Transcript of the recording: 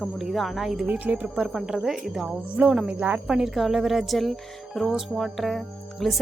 முடியுது. ஆனால் இது வீட்டிலேயே ப்ரிப்பேர் பண்ணுறது இது அவ்வளோ நம்ம இதில் ஆட் பண்ணியிருக்க aloe vera gel, rose water,